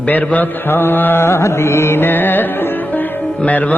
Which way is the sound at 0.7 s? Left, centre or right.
Left.